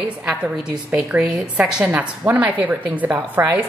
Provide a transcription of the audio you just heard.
At the reduced bakery section. That's one of my favorite things about Fry's.